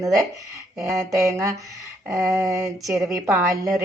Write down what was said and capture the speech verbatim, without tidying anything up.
തേങ്ങ ചിരവി പാലിന്.